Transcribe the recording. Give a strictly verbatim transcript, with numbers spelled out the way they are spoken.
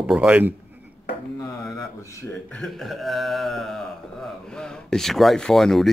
Brian? No, that was shit. uh, oh, well. It's a great final.